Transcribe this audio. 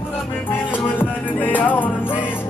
Put up in Billy with London, they all on me.